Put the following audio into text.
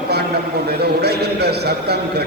பாண்டம் போன்ற ஏதோ உடைகின்ற சத்தம்.